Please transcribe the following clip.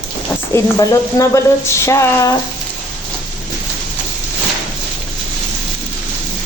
As in, balot na balot siya.